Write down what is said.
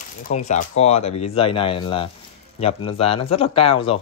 Cũng không xả kho tại vì cái giày này là nhập nó giá nó rất là cao rồi.